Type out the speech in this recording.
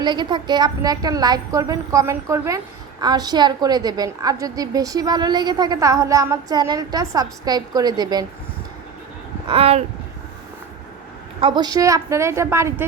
লেগে থাকে আপনারা একটা লাইক করবেন, কমেন্ট করবেন আর শেয়ার করে দেবেন। আর যদি বেশি ভালো লেগে থাকে তাহলে আমার চ্যানেলটা সাবস্ক্রাইব করে দেবেন। আর অবশ্যই আপনারা এটা বাড়িতে।